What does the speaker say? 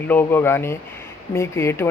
Logo కానీ మీకు ఎటువంటి.